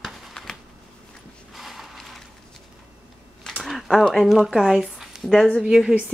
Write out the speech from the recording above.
Oh, and look, guys, those of you who